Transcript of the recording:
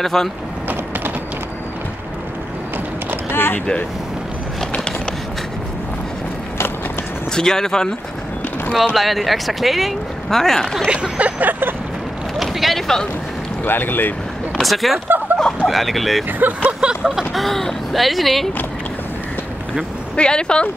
Ervan? Geen idee. Wat vind jij ervan? Ik ben wel blij met die extra kleding. Ah ja. Wat vind jij ervan? Ik wil eindelijk een leven. Wat zeg je? Ik wil eindelijk een leven. Nee, is niet. Wat vind jij ervan?